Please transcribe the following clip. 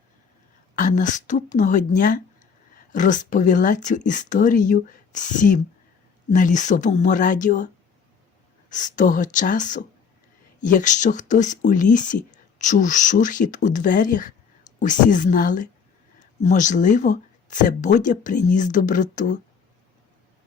А наступного дня розповіла цю історію всім на лісовому радіо. З того часу, якщо хтось у лісі чув шурхіт у дверях, усі знали, можливо, це Бодя приніс доброту.